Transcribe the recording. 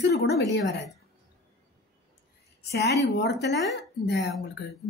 கூட வெளியே வராது. சாரி ஓரத்தில் இந்த உங்களுக்கு.